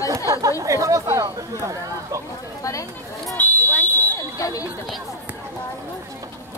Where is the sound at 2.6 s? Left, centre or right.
Left.